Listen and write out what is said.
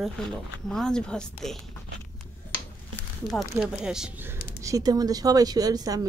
হলো মাছ ভাজতে। ভাবিয়া ভাইয়া শীতের মধ্যে সবাই শুয়ে রয়েছে, আমি।